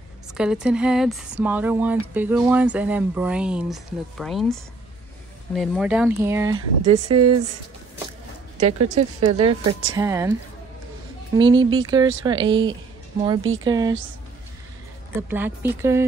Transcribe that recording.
Skeleton heads, smaller ones, bigger ones, and then brains. Look, brains. And then more down here. This is decorative filler for 10. Mini beakers for 8. More beakers. The black beakers.